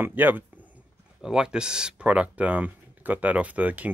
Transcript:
Yeah, I like this product. Got that off the